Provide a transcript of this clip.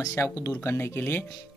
समस्याओं को दूर करने के लिए।